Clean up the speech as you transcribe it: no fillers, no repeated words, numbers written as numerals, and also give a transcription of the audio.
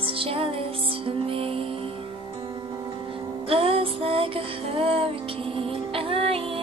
Jealous for me. Love's like a hurricane. I